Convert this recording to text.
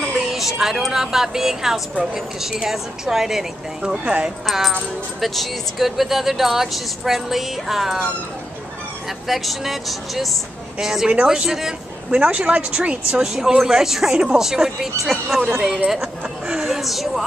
The leash. I don't know about being housebroken because she hasn't tried anything. Okay. But she's good with other dogs. She's friendly, affectionate. She's And we know she likes treats, so she'd be very trainable. She would be treat motivated. Yes, you